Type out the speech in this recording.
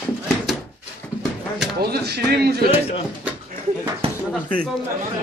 Ҳозир ширин мужа.